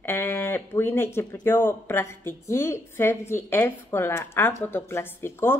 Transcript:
που είναι και πιο πρακτική, φεύγει εύκολα από το πλαστικό.